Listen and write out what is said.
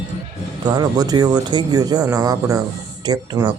તો હાલો, બધું એવું થઈ ગયું છે અને હવે આપણે ટ્રેક્ટરમાં.